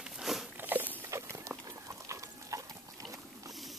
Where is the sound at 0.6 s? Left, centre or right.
Right.